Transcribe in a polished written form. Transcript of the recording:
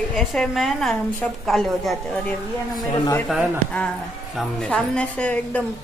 ऐसे में ना हम सब काले हो जाते हैं। और ये भी है ना मेरे आता है ना, हाँ, सामने से एकदम।